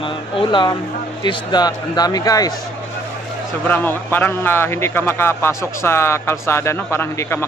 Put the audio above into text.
Ulam, isda, ang dami guys. Sobrang parang hindi ka makapasok sa kalsada, no? Parang hindi ka.